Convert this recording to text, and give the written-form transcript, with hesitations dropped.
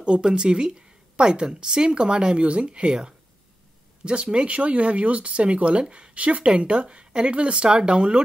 OpenCV Python. Same command I am using here. Just make sure you have used semicolon, shift enter, and it will start downloading.